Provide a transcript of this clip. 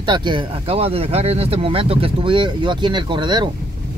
Que acaba de dejar en este momento que estuve yo aquí en el corredero.